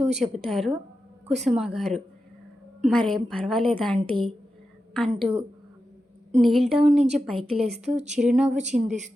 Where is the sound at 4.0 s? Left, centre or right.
Right.